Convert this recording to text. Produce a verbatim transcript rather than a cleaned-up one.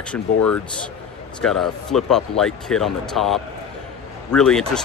Boards. It's got a flip up light kit on the top. Really interesting.